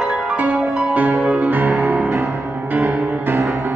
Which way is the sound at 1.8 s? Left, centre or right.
Right.